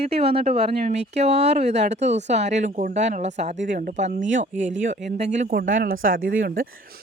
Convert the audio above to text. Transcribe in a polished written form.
വീട്ടിൽ വന്നിട്ട് പറഞ്ഞു, മിക്കവാറും ഇത് അടുത്ത ദിവസം ആരെങ്കിലും കൊണ്ടുപോകാനുള്ള സാധ്യതയുണ്ട്, പന്നിയോ എലിയോ എന്തെങ്കിലും കൊണ്ടുപോകാനുള്ള സാധ്യതയുണ്ട്.